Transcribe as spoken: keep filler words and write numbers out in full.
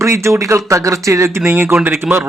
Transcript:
ജോഡികൾ തകർച്ചയിലേക്ക് നീങ്ങിക്കൊണ്ടിരിക്കുമ്പോൾ.